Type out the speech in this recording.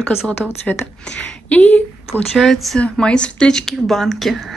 Золотого цвета. И получается мои светлячки в банке.